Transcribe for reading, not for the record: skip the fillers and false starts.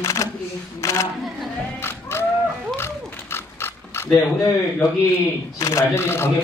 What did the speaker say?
부탁드리겠습니다. 네, 오늘 여기 지금 앉아 계신 관객.